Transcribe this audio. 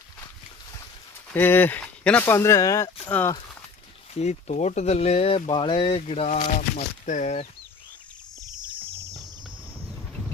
ಏನಪ್ಪ ಅಂದರೆ, ಈ ತೋಟದಲ್ಲಿ ಬಾಳೆ ಗಿಡ ಮತ್ತು.